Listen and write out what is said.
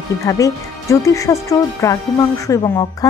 একইভাবে জ্যোতিষশাস্ত্র, দ্রাঘিমাংশ এবং অক্ষাংশ।